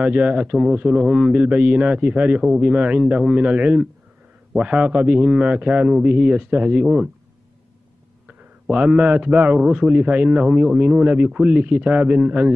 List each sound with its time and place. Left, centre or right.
0.0 s a man's voice: centre
8.6 s a man's voice: centre